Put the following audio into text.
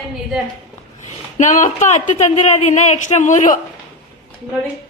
ಇದೆ. ನಮ್ಮಪ್ಪ 10 ತಂದಿರೋದಿನ್ನ ಎಕ್ಸ್ಟ್ರಾ 3. ನೋಡಿ.